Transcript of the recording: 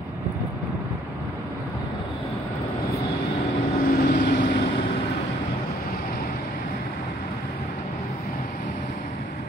(no speech)